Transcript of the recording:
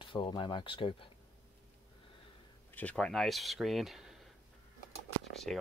For my microscope, which is quite nice for screen. As you can see, I got